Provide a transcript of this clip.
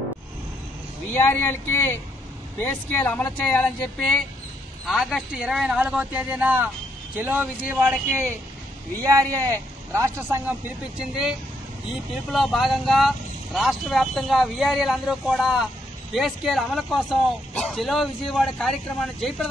వీఆర్ఏలకి pay scale అమలు చేయాలని చెప్పి ఆగస్టు 24వ తేదీన చలో విజయవాడకి వీఆర్ఏ రాష్ట్ర సంఘం పిలిపించింది. ఈ పిలుపులో భాగంగా రాష్ట్ర వ్యాప్తంగా వీఆర్ఏలు అందరూ కూడా పే స్కేల్ అమలు కోసం చలో విజయవాడ కార్యక్రమాన్ని జయప్రదం.